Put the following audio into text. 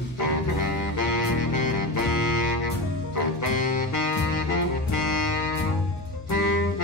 (no speech)